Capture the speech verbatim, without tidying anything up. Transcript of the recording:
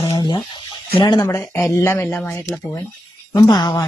ഇല്ല. ഇവനാണ് നമ്മുടെ എല്ലാം എല്ലാമായിട്ടുള്ള പൂവൻ. ഇവൻ പാവാണ്.